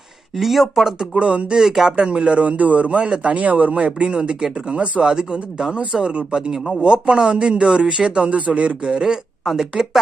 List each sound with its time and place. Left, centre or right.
0.4 s speech: centre
1.1 s speech: right
1.6 s speech: centre
2.0 s speech: right
2.4 s a man's voice: right
3.3 s speech: right
3.8 s speech: right
4.2 s speech: right
4.6 s speech: right
5.0 s speech: right